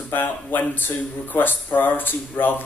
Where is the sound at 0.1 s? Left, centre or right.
Left.